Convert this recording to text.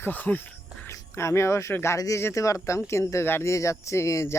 কখন। আমি অবশ্য গাড়ি দিয়ে যেতে পারতাম, কিন্তু গাড়ি দিয়ে যাচ্ছি।